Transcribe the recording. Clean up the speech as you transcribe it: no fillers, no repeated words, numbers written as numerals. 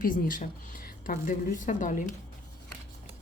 Пізніше. Так, дивлюся далі.